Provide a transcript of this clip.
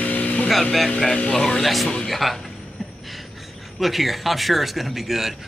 We got a backpack blower, that's what we got. Look here, I'm sure it's gonna be good.